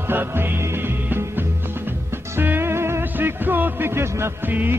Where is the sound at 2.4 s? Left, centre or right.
Right.